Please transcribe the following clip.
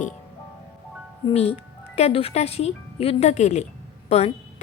मी त्या दुष्टाशी युद्ध केले, पण.